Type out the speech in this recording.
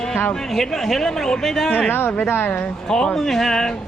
ครับ แม่งเห็นแล้วมันอดไม่ได้ เห็นแล้วอดไม่ได้เลย ของมึงฮะ